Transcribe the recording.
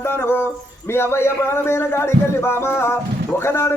మీ అవ్వయ్య ప్రాణమైన గాడికెళ్ళి బామా ఒకనాడు.